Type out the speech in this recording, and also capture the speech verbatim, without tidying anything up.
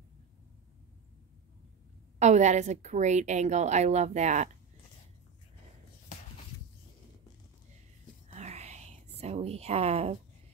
Oh, that is a great angle. I love that. All right, so we have